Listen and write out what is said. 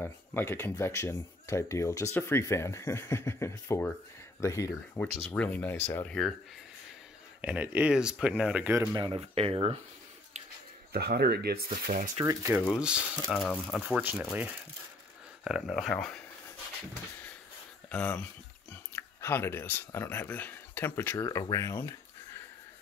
Like a convection type deal, just a free fan for the heater, which is really nice out here. And it is putting out a good amount of air. The hotter it gets, the faster it goes. Unfortunately, I don't know how hot it is. I don't have a temperature around.